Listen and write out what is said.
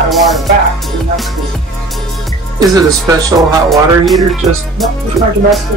Water back, because then that's just. Is it a special hot water heater? Just No, just my domestic.